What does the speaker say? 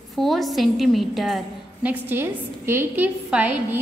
4 centimeter. Next is 85.